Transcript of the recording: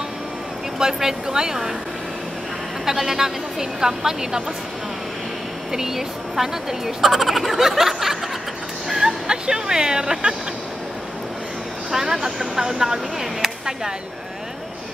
Yung boyfriend ko ngayon, ang tagal na namin sa same company, tapos 3 years, sana 3 years na kami ngayon. Asyumera. Sana 3 taon na kami ngayon, eh. Ang tagal.